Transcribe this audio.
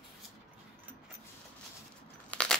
(no speech)